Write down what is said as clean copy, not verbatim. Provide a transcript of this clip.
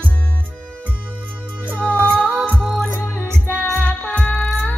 โทคุณจากลา